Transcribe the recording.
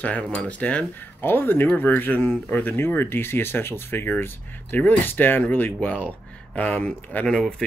I have them on a stand. All of the newer version or the newer DC Essentials figures, they really stand really well. I don't know if